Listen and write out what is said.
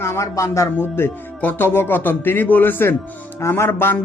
আমার বান্দার মধ্যে কথোপকথন। তিনি বলেছেন, আমার বান্দা।